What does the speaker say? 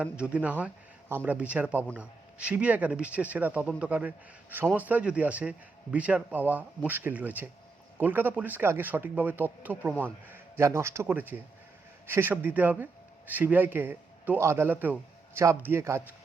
যদি না হয় আমরা বিচার পাবো না। সিবিআই কেন, বিশ্বের সেরা তদন্তকারী সংস্থায় যদি আসে, বিচার পাওয়া মুশকিল রয়েছে। কলকাতা পুলিশকে আগে সঠিকভাবে তথ্য প্রমাণ যা নষ্ট করেছে সেসব দিতে হবে। সিবিআইকে তো আদালতেও চাপ দিয়ে কাজ।